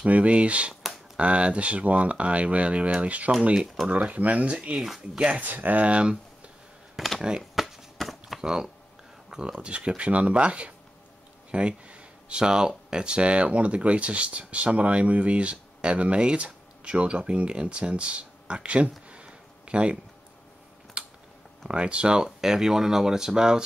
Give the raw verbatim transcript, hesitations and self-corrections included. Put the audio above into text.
Movies. Uh, this is one I really, really strongly recommend you get. Um, okay, so a little description on the back. Okay, so it's uh, one of the greatest samurai movies ever made. Jaw-dropping intense action. Okay, alright, so if you want to know what it's about,